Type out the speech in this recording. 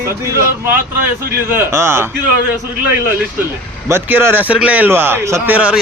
ಸತ್ತಿರೋರ್ ಮಾತ್ರ ಹೆಸರುಗಳಿದೆ. ಬದುಕಿರೋರ್ ಹೆಸರುಗಳೇ ಇಲ್ಲ ಲಿಸ್ಟ್ ಅಲ್ಲಿ. ಬದುಕಿರೋರ್ ಹೆಸರುಗಳೇ ಇಲ್ವಾ? ಸತ್ತಿರೋರು.